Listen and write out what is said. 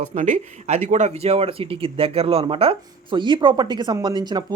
వస్తుందండి. అది కూడా విజయవాడ సిటీకి దగ్గరలో అనమాట. సో ఈ ప్రాపర్టీకి సంబంధించిన